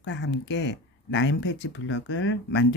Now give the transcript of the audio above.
함께 라임 패치 블럭을 만들.